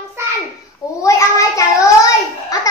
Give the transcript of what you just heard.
សិនអូយអស់ហើយចៅអើយអត់។